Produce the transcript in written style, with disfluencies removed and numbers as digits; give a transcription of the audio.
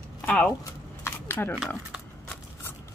Ow. I don't know.